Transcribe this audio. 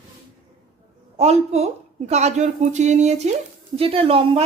অল্প গাজর কুচিয়ে নিয়েছি, যেটা লম্বা।